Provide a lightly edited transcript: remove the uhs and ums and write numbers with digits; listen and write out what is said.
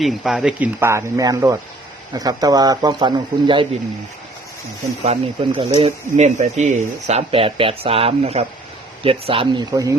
ปิ้งปลาได้กินปลานี่แม่นโลดนะครับ แต่ว่าความฝันของคุณยายบินนี่ เพิ่นฝันนี่เพิ่นก็เลยเน้นไปที่3883นะครับ73นี่พอหิง